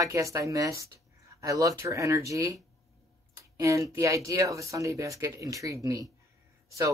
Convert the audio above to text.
Podcast I missed. I loved her energy, and the idea of a Sunday basket intrigued me. So